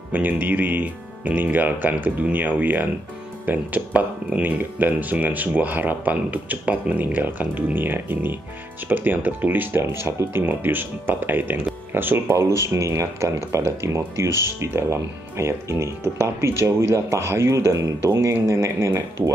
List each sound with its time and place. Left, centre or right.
0.1 s speech: right